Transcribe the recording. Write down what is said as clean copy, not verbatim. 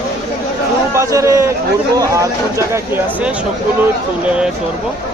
পুরো বাজারে ঘুরবো আর কোন জায়গায় কি আছে সবগুলো তুলে ধরবো।